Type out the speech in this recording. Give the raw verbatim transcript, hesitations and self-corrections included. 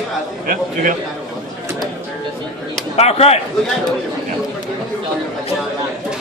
Yeah, you go. Power cry! Yeah.